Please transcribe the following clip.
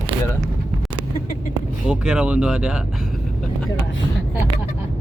Okay ra. Okay ra mundo ada.